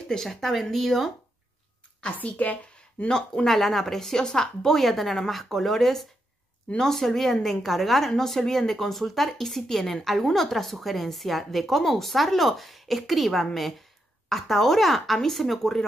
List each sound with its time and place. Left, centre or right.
0.1 s a woman's voice: centre
2.0 s a woman's voice: left
3.4 s a woman's voice: centre